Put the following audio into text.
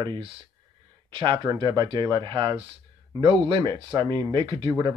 Freddy's chapter in Dead by Daylight has no limits. I mean, they could do whatever.